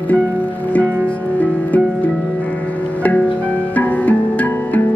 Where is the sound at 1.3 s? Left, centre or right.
Centre.